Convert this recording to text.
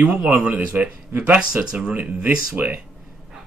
You wouldn't want to run it this way. It'd be better to run it this way.